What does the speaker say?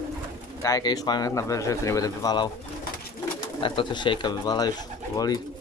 Jajka już mają jak na węże, to nie będę wywalał. Tak to też jajka wywala już powoli.